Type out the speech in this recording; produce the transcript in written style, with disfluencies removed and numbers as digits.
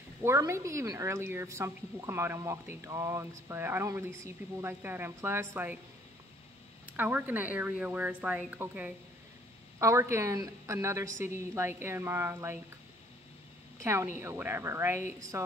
Or maybe even earlier if some people come out and walk their dogs, but I don't really see people like that. And plus, like, I work in an area where it's like, okay, I work in another city, like in my like county or whatever, right? So